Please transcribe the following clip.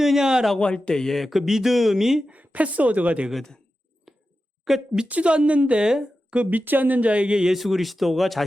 믿느냐라고 할 때에 그 믿음이 패스워드가 되거든. 그러니까 믿지도 않는데 그 믿지 않는 자에게 예수 그리스도가.